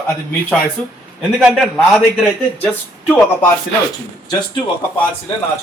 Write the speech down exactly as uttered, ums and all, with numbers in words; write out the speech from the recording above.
అది మీ చాయిస్. ఎందుకంటే నా దగ్గర అయితే జస్ట్ ఒక పార్సిలే వచ్చింది. జస్ట్ ఒక పార్సిలే నా.